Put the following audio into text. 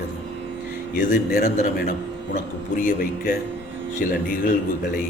எது நிரந்தரம் என உனக்கு புரிய வைக்க சில நிகழ்வுகளை.